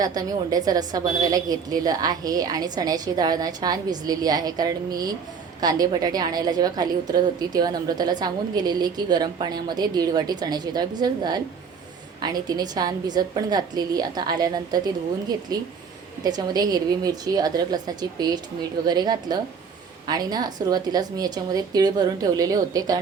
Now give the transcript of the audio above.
आता मी ओंड्याचा रस्सा बनवायला घेतलेला आहे आणि चण्याची डाळ ना छान भिजलेली आहे, कारण मी कांदे बटाटे आणायला जेव्हा खाली उतरत होती तेव्हा नम्रताला सांगून गेलेली की गरम पाण्यामध्ये 1.5 वाटी चण्याची डाळ भिजत घाल आणि तिने छान भिजत पण घातलेली. आता आल्यानंतर ती धुवून घेतली, त्याच्यामध्ये हिरवी मिरची, अद्रक लसणाची पेस्ट, मीठ वगैरे घातलं आणि ना सुरुवातीलाच मी याच्यामध्ये तीळ भरून ठेवलेले होते, कारण.